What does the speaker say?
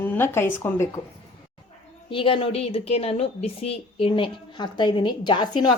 ಚೆನ್ನಾಗಿ ಕಾಯಿಸ್ಕೊಬೇಕು. ಈಗ ನೋಡಿ, ಇದಕ್ಕೆ ನಾನು ಬಿಸಿ ಎಣ್ಣೆ ಹಾಕ್ತಾಯಿದ್ದೀನಿ. ಜಾಸ್ತಿನೂ.